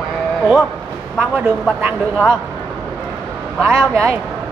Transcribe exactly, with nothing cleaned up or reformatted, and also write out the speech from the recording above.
Ủa, băng qua đường Bạch Đằng được hả? Phải không vậy?